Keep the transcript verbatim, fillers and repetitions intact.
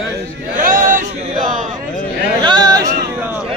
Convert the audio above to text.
Jai Shri Ram, Jai Shri Ram.